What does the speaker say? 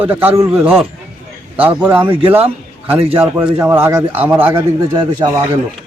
ওইটা কার বলবে ধর। তারপরে আমি গেলাম, খানিক যাওয়ার পরে দেখছি আমার আগা দিক দিয়ে যায়, দেখছি আবার আগের লোক।